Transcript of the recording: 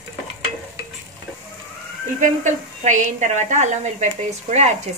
ఉల్లిపాయ ముక్కలు ఫ్రై అయిన తర్వాత అల్లం వెల్లిపాయ పేస్ట్ కూడా యాడ్.